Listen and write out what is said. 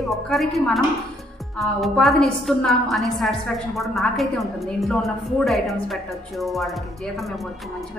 ఒక్కరికి మనం ఉపాధిని ఇస్తున్నాం అనే సాటిస్ఫాక్షన్ కూడా నాకైతే ఉంటుంది. ఇంట్లో ఉన్న ఫుడ్ ఐటమ్స్ పెట్టచ్చు, వాళ్ళకి జీతం ఇవ్వచ్చు, మంచిగా.